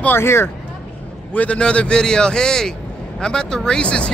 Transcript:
Bar here with another video. Hey, I'm at the races.